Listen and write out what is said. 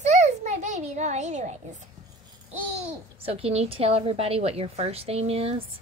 This is my baby doll anyways. So can you tell everybody what your first name is?